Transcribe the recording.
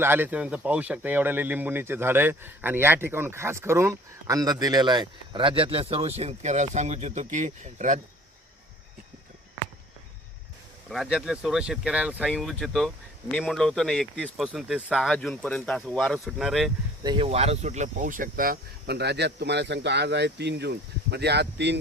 आले त्यानंतर पाहू शकता एवढ्याले लिंबुनीचे झाड आहे आणि या ठिकाणून खास करून अंदाज दिलेला आहे. राज्यातल्या सर्व शेतकऱ्याला सांगू इच्छितो की राज्यातल्या सर्व शेतकऱ्याला सांगू इच्छितो, मी म्हणलं होतं ना 31 पासून ते 6 जूनपर्यंत असं वारं सुटणार आहे, तर हे वारं सुटलं पाहू शकता. पण राज्यात तुम्हाला सांगतो आज आहे 3 जून, म्हणजे आज 3.